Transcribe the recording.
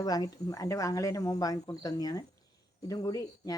വാങ്ങി എന്റെ ആങ്ങളേന്റെ മോൻ വാങ്ങിക്കൊണ്ട് തന്നെയാണ്. ഇതും കൂടി ഞാൻ.